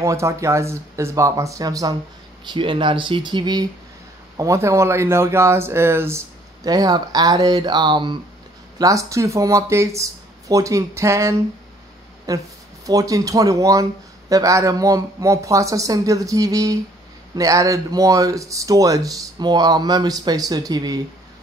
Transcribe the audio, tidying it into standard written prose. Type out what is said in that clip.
I want to talk to you guys is about my Samsung QN90C TV. And one thing I want to let you know, guys, is they have added last two firmware updates, 14.10 and 14.21. They've added more processing to the TV, and they added more storage, more memory space to the TV.